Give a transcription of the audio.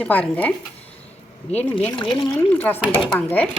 பாருங்கள், வேணும் வேணும் வேணும்னு ரசம் கேட்பாங்க.